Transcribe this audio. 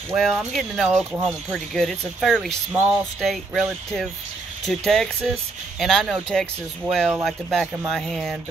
Well, I'm getting to know Oklahoma pretty good. It's a fairly small state relative to Texas, and I know Texas well, like the back of my hand.